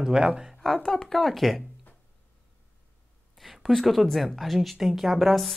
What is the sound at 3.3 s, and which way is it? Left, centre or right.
A woman's voice, centre.